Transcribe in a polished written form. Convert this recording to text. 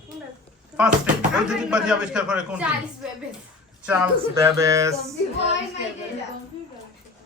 First team, বৈদ্যুতিক বাতি আবিষ্কার করে কোন team? Charles Babbage. Charles Babbage.